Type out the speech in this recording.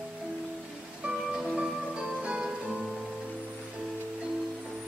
(no speech)